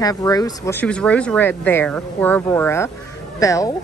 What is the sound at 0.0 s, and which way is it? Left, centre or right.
A woman's voice, centre.